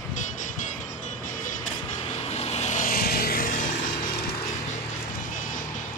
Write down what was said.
(no speech)